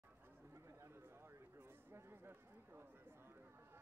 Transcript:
You guys gonna go streak or what?